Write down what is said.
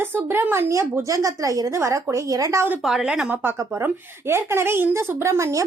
சுப்பிரமணிய புஜங்கத்துல இருந்து வரக்கூடிய இரண்டாவது பாடலை நம்ம பார்க்க போறோம். ஏற்கனவே இந்த சுப்பிரமணிய